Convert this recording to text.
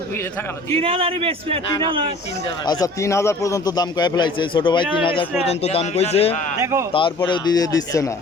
3000 বেচবে, 3000। আচ্ছা, 3000 পর্যন্ত দাম কয়ে ফেলাইছে ছোট ভাই, 3000 পর্যন্ত দাম কইছে, তারপরেও দিয়ে দিচ্ছে না।